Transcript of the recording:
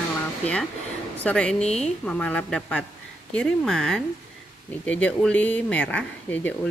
Love ya. Sore ini Mama Love dapat kiriman ini jaja uli merah, jaja uli.